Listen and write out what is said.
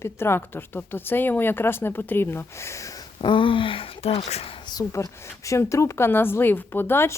Під трактор. Тобто це йому якраз не потрібно. А, так, супер. В общем, трубка на злив подачу.